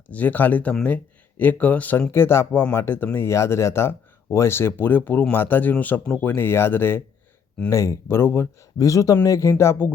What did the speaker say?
જે ખાલી તમને એક સંકેત આપવા માટે તમને યાદ રહેતા હોય છે. પૂરેપૂરું માતાજીનું સપનું કોઈને યાદ રહે નહીં, બરાબર? બીજું તમને એક હિન્ટ આપું.